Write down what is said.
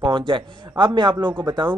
पहुंच जाए। अब मैं आप लोगों को बताऊं।